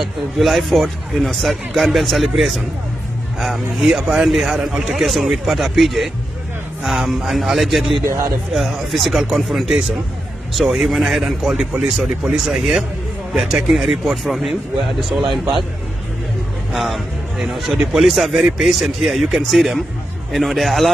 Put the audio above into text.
July 4th, you know, Gambian celebration. He apparently had an altercation with Pata PJ, and allegedly they had a physical confrontation. So he went ahead and called the police. So the police are here. They are taking a report from him. We're at the Soline Park. You know, so the police are very patient here. You can see them. You know, they are allowed.